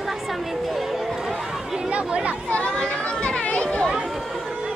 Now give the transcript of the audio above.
Vas a meter en la bola. Solo van a montar a ellos.